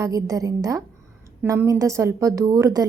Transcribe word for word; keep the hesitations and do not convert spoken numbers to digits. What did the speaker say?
ಆಗಿದ್ದರಿಂದ ನಮ್ಮಿಂದ ಸ್ವಲ್ಪ ದೂರದಲ್ಲಿ.